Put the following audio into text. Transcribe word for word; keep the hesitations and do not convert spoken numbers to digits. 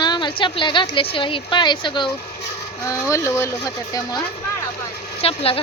आम्हाला चपल्या घातल्याशिवाय ही पाय सगळं अं, ओलं ओलं होत्यात, त्यामुळं चपला.